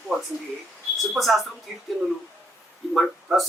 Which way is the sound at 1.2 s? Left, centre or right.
Centre.